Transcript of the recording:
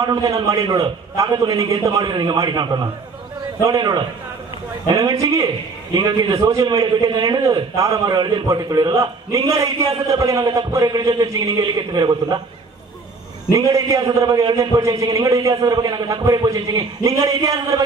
ನಾನು ಮಾಡಿ ನೋಡು, ತಾಕತ್ತು ನಿಂಗೆ ಎಂತ ಮಾಡಿದ್ರೆ ನಿಂಗೆ ಮಾಡಿ ನಾನು ನೋಡಿ ನೋಡು. ನನಗನ್ಸಿಗೆ ಹಿಂಗಾಗಿ ಸೋಷಿಯಲ್ ಮೀಡಿಯಾ ಬಿಟ್ಟಿದ್ದ ನಡೆದು ತಾರಮಾರ ಅಳದಿನ ಪಟ್ಟಿ ತುಳಿರಲ್ಲ. ನಿಂಗಡ ಇತಿಹಾಸದ ಬಗ್ಗೆ ನಂಗೆ ತಪ್ಪರೆ ಕಳಿಜ ನಿಂಗೆ ಎಲ್ಲಿ ಕೆತ್ತ ಬೇರೆ ಗೊತ್ತಿಲ್ಲ. ನಿಂಗಡ ಇತಿಹಾಸದ ಬಗ್ಗೆ ಅಳದಿನ ಪೋಚೆಂಚಿಗೆ, ನಿಂಗಡ ಇತಿಹಾಸದ ಬಗ್ಗೆ ನಂಗೆ ತಪ್ಪರೆ ಪೋಚೆಂಚಿಗೆ, ನಿಂಗಡ ಇತಿಹಾಸದ ಬಗ್ಗೆ.